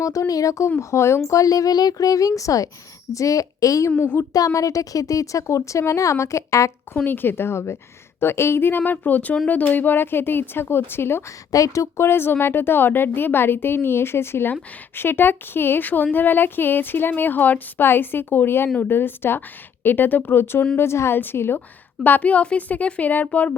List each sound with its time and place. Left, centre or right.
0.0 s a woman's voice: left
0.8 s speech: left
1.3 s a woman's voice: left
7.0 s a woman's voice: left
11.5 s a woman's voice: left
12.0 s a woman's voice: left
22.0 s a woman's voice: left